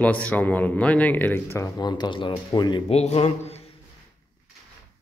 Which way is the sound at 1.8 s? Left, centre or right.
Left.